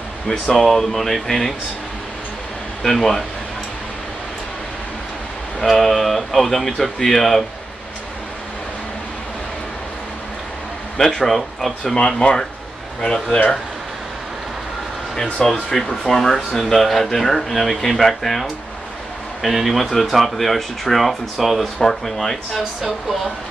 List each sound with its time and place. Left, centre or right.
0.5 s speech: centre
2.8 s speech: centre
5.7 s speech: centre
11.1 s speech: centre
12.2 s speech: left
13.0 s speech: centre
15.4 s speech: centre